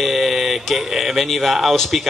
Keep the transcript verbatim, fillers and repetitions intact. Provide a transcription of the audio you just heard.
Eh, che veniva auspicata.